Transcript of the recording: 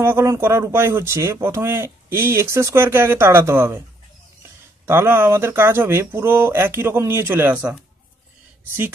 সমাকলন করার উপায় হচ্ছে প্রথমে এই এক্স স্কোয়ারকে আগে তাড়াতে হবে, তাহলে আমাদের কাজ হবে পুরো একই রকম নিয়ে চলে আসা। 6।